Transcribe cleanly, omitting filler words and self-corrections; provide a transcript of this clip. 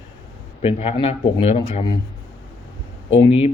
เป็นพระนาคปกเนื้อทองคำองค์นี้